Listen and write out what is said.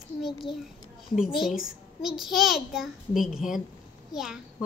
Big, Big face? Big head. Big head? Yeah.